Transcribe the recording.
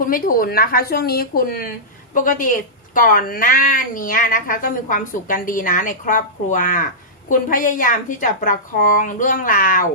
คุณมิถุนนะคะ ช่วงนี้คุณปกติก่อนหน้านี้นะคะ ก็มีความสุขกันดีนะในครอบครัว คุณพยายามที่จะประคองเรื่องราว